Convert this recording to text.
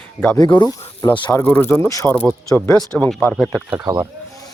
গাভী গরু প্লাস ষাঁড় গরুর জন্য সর্বোচ্চ বেস্ট এবং পারফেক্ট একটা খাবার।